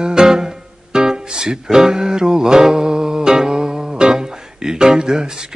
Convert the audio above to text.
Sipər olan igid əsgər.